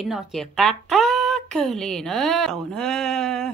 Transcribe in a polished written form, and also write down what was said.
Nó chỉ cá cá cơ liền nữa.